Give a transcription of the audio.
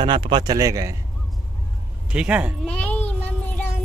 ना पापा चले गए, ठीक है? नहीं मम्मी।